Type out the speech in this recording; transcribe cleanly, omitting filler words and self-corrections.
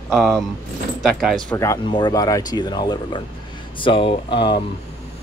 That guy's forgotten more about IT than I'll ever learn. So.